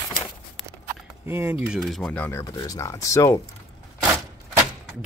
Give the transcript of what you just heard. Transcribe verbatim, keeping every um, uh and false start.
And usually there's one down there, but there's not. So